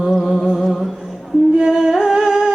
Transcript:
Njye.